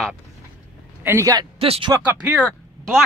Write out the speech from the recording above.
And you got this truck up here blocking.